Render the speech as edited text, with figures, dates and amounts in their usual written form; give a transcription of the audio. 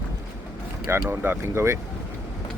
Yan ang dating gawi.